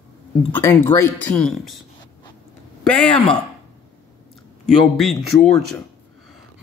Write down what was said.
and great teams. Bama, you'll beat Georgia.